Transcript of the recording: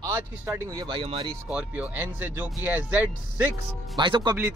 आज की स्टार्टिंग हुई है भाई हमारी स्कॉर्पियो एन से, जो कि है Z6। भाई साहब कब ली?